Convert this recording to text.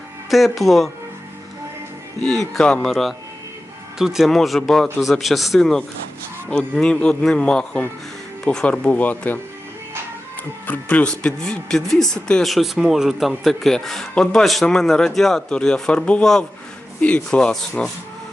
Тепло і камера. Тут я можу багато запчастинок одним махом пофарбувати. Плюс підвісити я щось можу, там таке. От бачите, у мене радіатор я фарбував, і класно.